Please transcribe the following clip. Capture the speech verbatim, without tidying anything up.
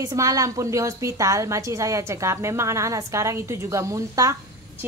Semalam pun di hospital, makcik saya cakap memang anak-anak sekarang itu juga muntah.